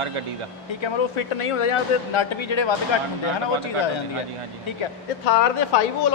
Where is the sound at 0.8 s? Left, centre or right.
Left.